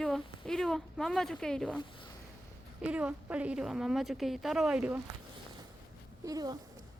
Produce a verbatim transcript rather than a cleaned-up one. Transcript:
이리 와, 이리 와. 맘마 줄게, 이리 와. 이리 와, 빨리 이리 와. 맘마 줄게. 따라와, 이리 와. 이리 와.